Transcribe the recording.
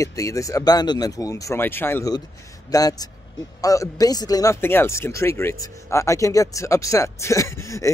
This abandonment wound from my childhood that basically nothing else can trigger it. I can get upset.